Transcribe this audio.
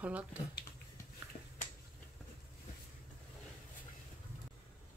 발랐대.